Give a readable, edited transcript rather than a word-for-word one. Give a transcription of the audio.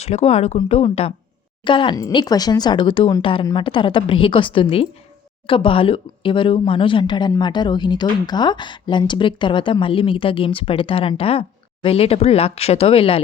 వాడుకుంటూ ఉంటాం. ఇంకా అలా అన్ని క్వశ్చన్స్ అడుగుతూ ఉంటారనమాట. తర్వాత బ్రేక్ వస్తుంది. ఇంకా బాలు ఎవరు మనోజ్ అంటాడనమాట రోహిణితో, ఇంకా లంచ్ బ్రేక్ తర్వాత మళ్ళీ మిగతా గేమ్స్ పెడతారంట, వెళ్ళేటప్పుడు 1,00,000తో వెళ్ళాలి.